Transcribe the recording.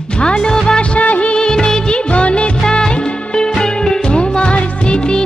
ভালোবাসাহীন জীবনে তাই তোমার স্মৃতি।